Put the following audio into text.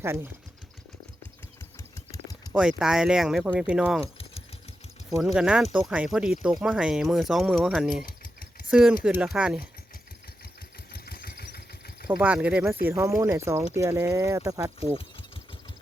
ค่ะนี่ อ้อยตายแรงไหมพ่อแม่พี่น้อง ฝนก็นานตกไห้พอดีตกมาให้มือสองมือว่าหันนี่ ซื่นขึ้นแล้วค่ะนี่ พ่อบ้านก็ได้มาสีดฮอร์โมนให้สองเตียแล้วตะพัดปลูก